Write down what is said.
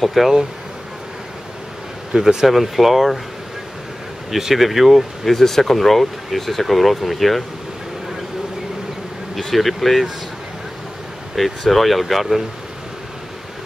Hotel to the seventh floor. You see the view. This is second road. You see second road from here. You see Ripley's. It's a royal garden.